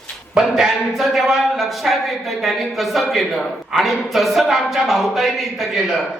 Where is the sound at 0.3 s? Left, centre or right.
Centre.